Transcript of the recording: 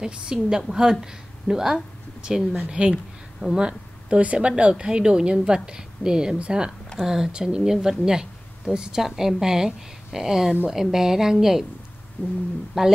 Cách sinh động hơn nữa trên màn hình, đúng không ạ? Tôi sẽ bắt đầu thay đổi nhân vật để làm sao ạ? Cho những nhân vật nhảy. Tôi sẽ chọn em bé, một em bé đang nhảy ballet.